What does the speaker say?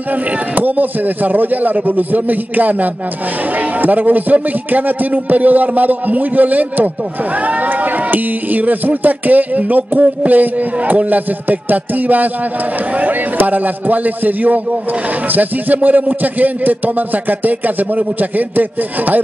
Cómo se desarrolla la Revolución Mexicana. La Revolución Mexicana tiene un periodo armado muy violento y resulta que no cumple con las expectativas para las cuales se dio. O sea, sí se muere mucha gente, toman Zacatecas, se muere mucha gente, hay